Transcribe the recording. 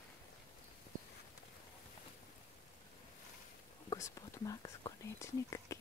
Gospod Max Konečnik, ki